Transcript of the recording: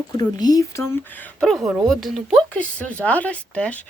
Кролів там, про городину, поки що зараз теж.